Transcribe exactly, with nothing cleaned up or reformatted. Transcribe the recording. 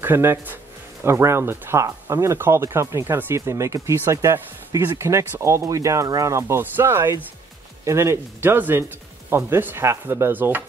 connect around the top. I'm gonna call the company and kind of see if they make a piece like that, because it connects all the way down around on both sides, and then it doesn't on this half of the bezel.